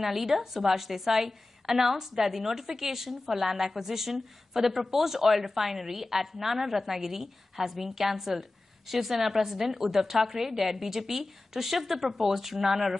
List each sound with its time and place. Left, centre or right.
0.0 s a woman's voice: centre